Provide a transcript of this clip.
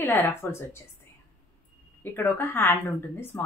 ఇలా రఫుల్స్ వచ్చేస్తాయి. ఇక్కడ ఒక హ్యాండ్ ఉంటుంది స్మాల్.